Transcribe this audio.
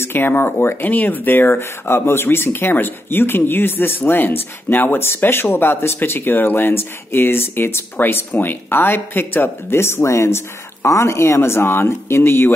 Camera or any of their most recent cameras, you can use this lens. Now, what's special about this particular lens is its price point. I picked up this lens on Amazon in the